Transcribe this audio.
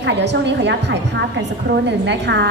ค่ะเดี๋ยวช่วงนี้ขออนุญาตถ่ายภาพกันสักครู่หนึ่งนะคะ